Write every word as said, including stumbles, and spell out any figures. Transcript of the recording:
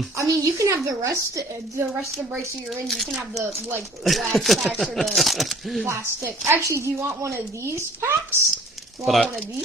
I mean, you can have the rest, the rest of the breaks you're in. You can have the, like, wax packs or the plastic. Actually, do you want one of these packs? You want But I, one of these?